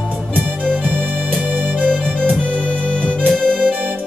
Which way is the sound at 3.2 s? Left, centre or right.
Left.